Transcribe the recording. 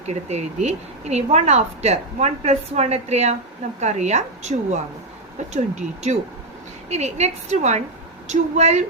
എടുത്ത് എഴുതി. ഇനി 1 ആഫ്റ്റർ 1 പ്ലസ് 1 എത്രയാ? നമുക്കറിയാം, 2 ആണ്. അപ്പോൾ 22. ഇനി നെക്സ്റ്റ് വൺ 12.